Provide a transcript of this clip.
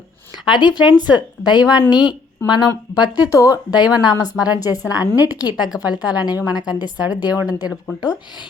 అది ఫ్రెండ్స్, దైవాన్ని మనం భక్తితో దైవనామ స్మరణ చేసిన అన్నిటికీ తగ్గ ఫలితాలు అనేవి మనకు అందిస్తాడు దేవుడిని తెలుపుకుంటూ.